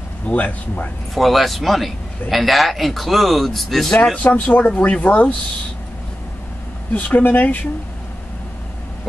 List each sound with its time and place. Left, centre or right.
0.3 s speech: centre
1.1 s a man's voice: centre
3.9 s speech: centre
4.2 s speech: left
6.9 s speech: left